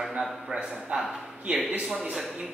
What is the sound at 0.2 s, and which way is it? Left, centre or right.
Speech, centre.